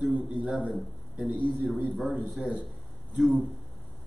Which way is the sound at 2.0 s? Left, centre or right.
Centre.